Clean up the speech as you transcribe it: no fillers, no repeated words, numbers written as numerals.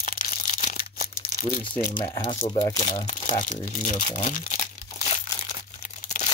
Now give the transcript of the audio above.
Weird seeing Matt Hasselbeck in a Packers uniform.